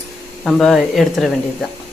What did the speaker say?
நம்ம எடுத்துட வேண்டியது தான்.